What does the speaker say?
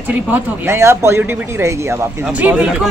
चलिए बहुत हो गया। नहीं, आप पॉजिटिविटी रहेगी अब आपकी। जी बिल्कुल।